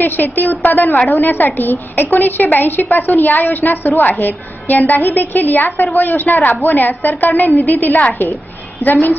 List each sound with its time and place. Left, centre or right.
0.0 s a woman's voice: left